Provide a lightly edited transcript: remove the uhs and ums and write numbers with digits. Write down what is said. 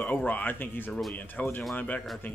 But overall, I think he's a really intelligent linebacker. I think